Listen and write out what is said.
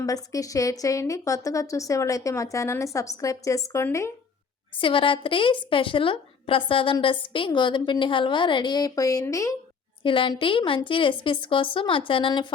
మెంబర్స్కి షేర్ చేయండి. కొత్తగా చూసే వాళ్ళైతే మా ఛానల్ని సబ్స్క్రైబ్ చేసుకోండి. శివరాత్రి స్పెషల్ ప్రసాదం రెసిపీ గోధుమ పిండి హల్వా రెడీ అయిపోయింది. ఇలాంటి మంచి రెసిపీస్ కోసం మా ఛానల్ని.